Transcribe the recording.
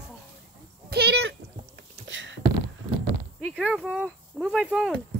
Kaden! Be careful. Move my phone.